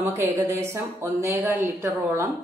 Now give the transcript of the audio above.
നമുക്ക് ഏകദേശം 1.25 ലിറ്ററോളം.